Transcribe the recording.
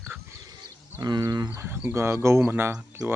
गहू म्हणा किंवा.